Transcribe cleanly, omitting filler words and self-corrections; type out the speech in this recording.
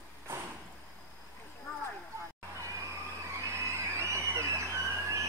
ひまわりの。